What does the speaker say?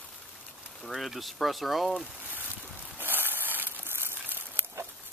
Thread the suppressor on.